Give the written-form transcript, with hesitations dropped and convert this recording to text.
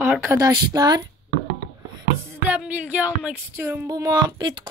Arkadaşlar, sizden bilgi almak istiyorum. Bu muhabbet.